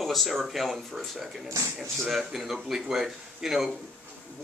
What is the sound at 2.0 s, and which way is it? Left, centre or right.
Speech, centre.